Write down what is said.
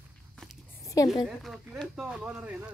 Siempre. Esto, aquí ves, todo lo van a rellenar.